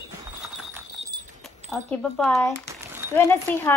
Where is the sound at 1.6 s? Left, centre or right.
Centre.